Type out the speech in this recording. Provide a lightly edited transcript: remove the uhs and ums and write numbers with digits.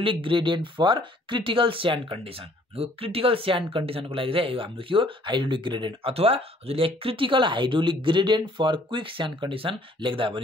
Gradient for critical sand condition भनेको critical sand कन्डिसनको लागि चाहिँ यो हाम्रो के हो? हाइड्रोलिक ग्रेडियन्ट, अथवा हजुरले critical hydraulic gradient for quick sand condition लेख्दा पनि।